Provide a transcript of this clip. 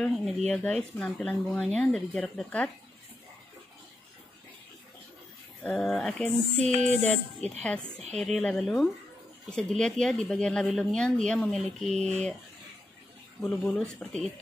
Ini dia guys penampilan bunganya dari jarak dekat. I can see that it has hairy labellum. Bisa dilihat ya di bagian labellumnya dia memiliki bulu-bulu seperti itu.